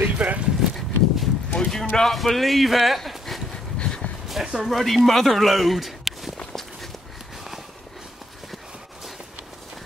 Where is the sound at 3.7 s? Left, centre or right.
Centre.